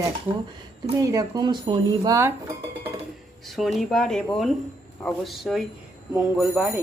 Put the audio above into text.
দেখো তুমি এইরকম শনিবার এবং অবশ্যই মঙ্গলবার।